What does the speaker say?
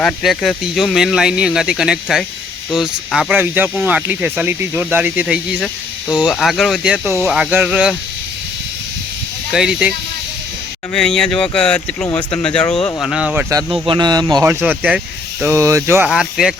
આ ટ્રેક ત્રીજો મેન લાઇનની અંગાથી કનેક્ટ થાય. તો આપણા વિજાપુરમાં આટલી ફેસિલિટી જોરદાર રીતે થઈ ગઈ છે. તો આગળ વધીએ તો આગળ કઈ રીતે તમે અહીંયા જુઓ કે કેટલો મસ્ત નજારો અને વરસાદનો પણ માહોલ છે અત્યારે. તો જો આ ટ્રેક.